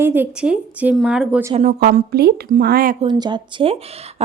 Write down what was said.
এই দেখছি যে মার গোছানো কমপ্লিট, মা এখন যাচ্ছে।